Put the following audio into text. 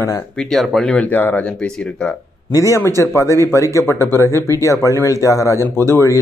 என PTR Palanivel Thiagarajan பேசியிருக்கிறார். நிதியமைச்சர் பதவி பறிக்கப்பட்ட பிறகு PTR Palanivel Thiagarajan பொது வழியில்